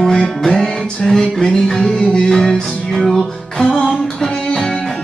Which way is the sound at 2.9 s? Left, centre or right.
Centre.